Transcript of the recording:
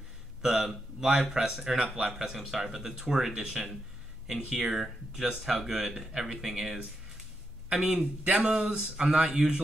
the live press, or not the live pressing, I'm sorry, but the tour edition and hear just how good everything is. I mean, demos, I'm not usually